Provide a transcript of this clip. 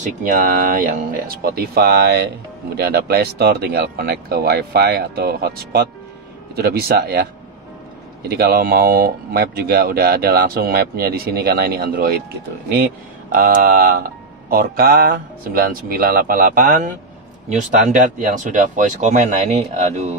Musiknya yang ya Spotify, kemudian ada Play Store, tinggal connect ke WiFi atau hotspot, itu udah bisa ya. Jadi kalau mau map juga udah ada langsung mapnya di sini karena ini Android gitu. Ini Orca 9988 new standard yang sudah voice command. Nah ini aduh.